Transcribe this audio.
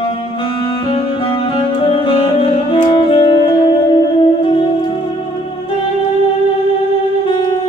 (no speech)